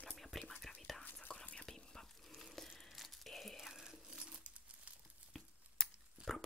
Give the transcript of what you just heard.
La mia prima gravidanza con la mia bimba, e proprio.